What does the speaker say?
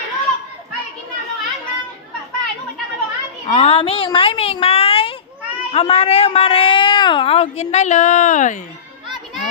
อ๋อ มีอีกไหมมีอีกไหม เอามาเร็วมาเร็ว เอากินได้เลย